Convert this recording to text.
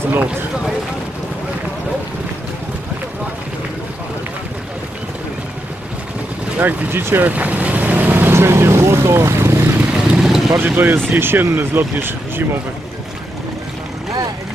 Zlot. Jak widzicie, wszędzie błoto. Bardziej to jest jesienny zlot niż zimowy.